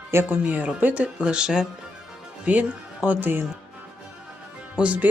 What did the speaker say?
як уміє робити лише він один. У збір.